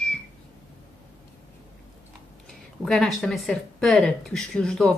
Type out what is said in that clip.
O ganache também serve para que os fios de ovos